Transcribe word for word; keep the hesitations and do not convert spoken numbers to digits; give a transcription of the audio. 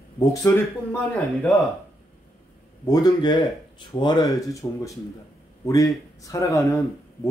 목소리뿐만이 아니라 모든 게 조화로워야지 좋은 것입니다. 우리 살아가는.